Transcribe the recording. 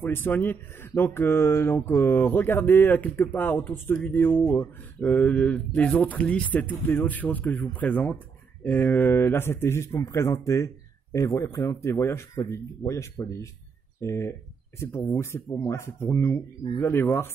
Pour les soigner. Donc regardez quelque part autour de cette vidéo les autres listes et toutes les autres choses que je vous présente. Et là, c'était juste pour me présenter et présenter Voyage Prodige, Voyage Prodige. Et c'est pour vous, c'est pour moi, c'est pour nous. Vous allez voir.